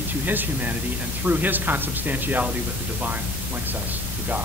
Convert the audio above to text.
To his humanity, and through his consubstantiality with the divine, links us to God.